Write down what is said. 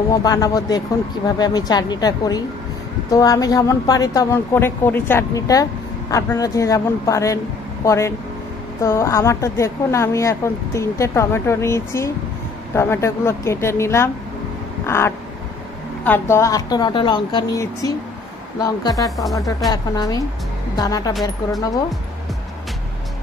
মোমো বানাবো। দেখুন কিভাবে আমি চাটনিটা করি। তো আমি যেমন পারি তেমন করে করি চাটনিটা, আপনারা যে যেমন পারেন করেন। তো আমারটা দেখুন, আমি এখন 3টে টমেটো নিয়েছি, টমেটোগুলো কেটে নিলাম। আর 8টা 9টা লঙ্কা নিয়েছি। লঙ্কাটা টমেটোটা এখন আমি দানাটা বের করে নেব।